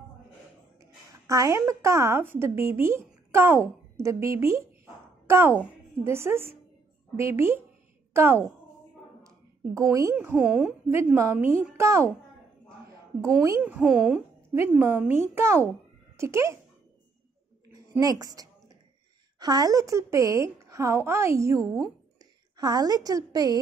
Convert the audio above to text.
I am a calf, the baby cow, the baby cow. This is baby cow. Going home with mommy cow. Going home with mommy cow. ठीक है. Next. Hi little pig, how are you? Hi little pig.